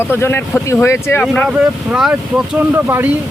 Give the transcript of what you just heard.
কতজনের ক্ষতি হয়েছে আপনার? এইভাবে প্রায় প্রচণ্ড বাড়ি।